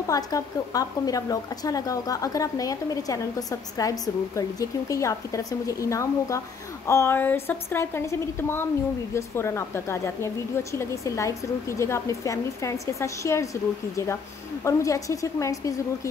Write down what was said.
आज का आपको मेरा व्लॉग अच्छा लगा होगा। अगर आप नए हैं तो मेरे चैनल को सब्सक्राइब ज़रूर कर लीजिए, क्योंकि ये आपकी तरफ से मुझे इनाम होगा और सब्सक्राइब करने से मेरी तमाम न्यू वीडियोस फ़ौरन आप तक आ जाती हैं। वीडियो अच्छी लगे इसे लाइक ज़रूर कीजिएगा, अपने फैमिली फ्रेंड्स के साथ शेयर ज़रूर कीजिएगा और मुझे अच्छे अच्छे कमेंट्स भी ज़रूर कीजिएगा।